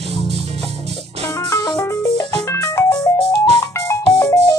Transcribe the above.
(no speech)